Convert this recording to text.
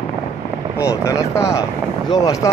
Oh, te la sta, dove sta?